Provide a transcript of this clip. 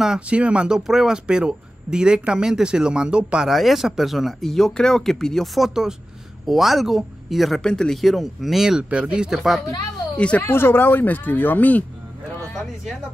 Sí me mandó pruebas, pero directamente se lo mandó para esa persona. Y yo creo que pidió fotos o algo y de repente le dijeron, Nel, perdiste, papi. Y se puso bravo y me escribió a mí. Pero lo están diciendo.